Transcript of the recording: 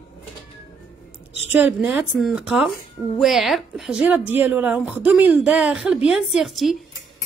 شفتوا البنات النقا واعر، الحجيرات ديالو راهم مخدومين لداخل bien serti.